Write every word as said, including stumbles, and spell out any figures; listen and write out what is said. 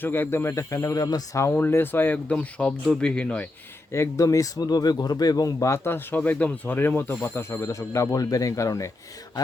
একদম এটা ফ্যানটা আপনার সাউন্ডলেস হয়, একদম শব্দবিহীন হয়, একদম স্মুথভাবে ঘুরবে এবং বাতাস হবে একদম ঝড়ের মতো বাতাস হবে দর্শক, ডাবল বেরিং কারণে।